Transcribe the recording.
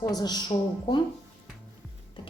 Поза шовком.